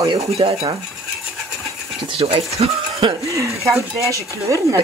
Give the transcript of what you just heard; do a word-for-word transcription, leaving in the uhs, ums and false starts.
Al heel goed uit, hè? Het ziet er zo echt Goudbeige kleur.